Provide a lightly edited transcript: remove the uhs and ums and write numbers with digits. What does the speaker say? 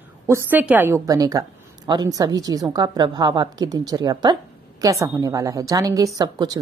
उससे क्या योग बनेगा और इन सभी चीजों का प्रभाव आपकी दिनचर्या पर कैसा होने वाला है, जानेंगे सब कुछ।